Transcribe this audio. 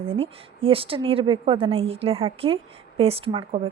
ಇದ್ದೀನಿ. ಎಷ್ಟು ನೀರು ಬೇಕೋ ಅದನ್ನು ಈಗಲೇ ಹಾಕಿ ಪೇಸ್ಟ್ ಮಾಡ್ಕೋಬೇಕು.